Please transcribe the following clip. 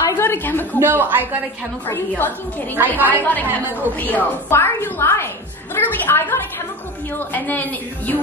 I got a chemical peel. No, I got a chemical peel. Are you fucking kidding me? I got a chemical peel. Why are you lying? Literally, I got a chemical peel and then you